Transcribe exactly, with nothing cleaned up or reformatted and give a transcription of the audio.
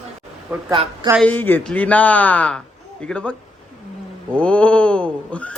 पण काकाई घेतली ना. इकडे बघ. हो.